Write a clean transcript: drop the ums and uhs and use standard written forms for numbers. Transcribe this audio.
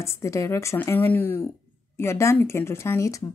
That's the direction. And when you're done, you can return it.